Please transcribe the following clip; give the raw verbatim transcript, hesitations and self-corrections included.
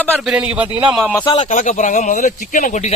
மலபார் பிரியாணிக்கு பாத்தீங்கன்னா ம- மசாலா கலக்க போறாங்க. முதல்ல சிக்கனை கொட்டி.